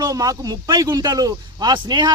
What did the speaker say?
మాకు 30 గుంటలు ఆ స్నేహ.